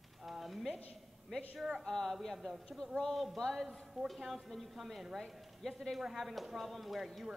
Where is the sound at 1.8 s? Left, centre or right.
Centre.